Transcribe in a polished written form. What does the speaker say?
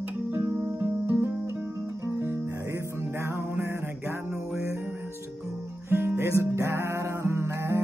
Now if I'm down and I got nowhere else to go, there's a dot on a map.